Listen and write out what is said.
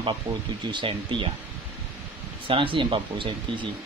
47 cm ya. Sekarang sih 40 cm sih.